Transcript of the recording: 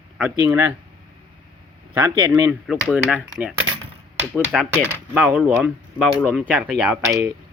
เอาจริงนะ37 มิลลูกปืนนะเนี่ย ลูกปืน37เบ้าหลวมเบ้าหลวมชาติขยาวไป